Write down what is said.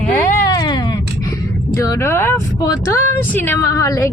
হ্যাঁ, ডোডো প্রথম সিনেমা হলে।